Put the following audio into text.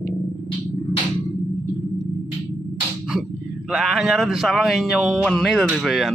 Lah anyar disawang nyuweni to bayan.